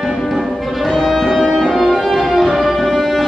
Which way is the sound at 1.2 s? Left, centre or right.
Centre.